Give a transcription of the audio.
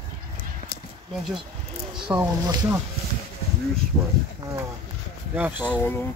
Bence sağ olun. Yusuf. Sağ olun.